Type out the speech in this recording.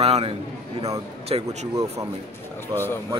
Around and, you know, take what you will from it. That's what's up, man.